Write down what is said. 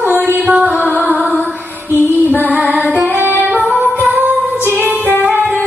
りを今でも感じてる。